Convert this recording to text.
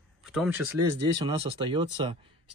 В том числе здесь у нас остается